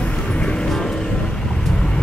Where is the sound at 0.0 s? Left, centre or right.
Left.